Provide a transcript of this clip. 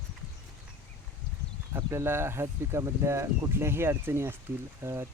आपल्याला हळद पिकामधल्या कुठल्याही अडचणी असतील.